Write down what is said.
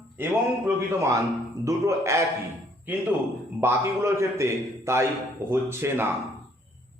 এবং প্রকৃত মান দুটো একই, কিন্তু বাকিগুলোর ক্ষেত্রে তাই হচ্ছে না।